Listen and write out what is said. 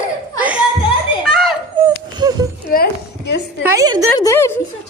Hadi hadi hadi. Ver göster. Hayır, dur dur.